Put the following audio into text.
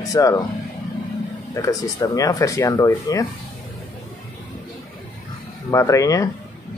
Pixel. Kita ke sistemnya, versi Androidnya, baterainya.